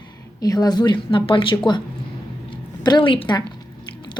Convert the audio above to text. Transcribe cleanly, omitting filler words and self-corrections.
І глазурь на пальчику прилипне.